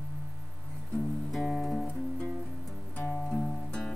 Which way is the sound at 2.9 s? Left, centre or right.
Left.